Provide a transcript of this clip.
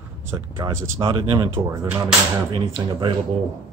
Said, guys, it's not in inventory. They're not going to have anything available.